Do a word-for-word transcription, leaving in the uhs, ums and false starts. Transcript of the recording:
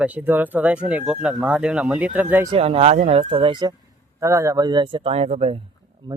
સીધો રસ્તો જાય છે ને એ ગોપનાથ મહાદેવના મંદિર તરફ જાય છે અને આ છે ને રસ્તો જાય છે તળાજા બાજુ જાય છે. તો અહીંયા તો ભાઈ.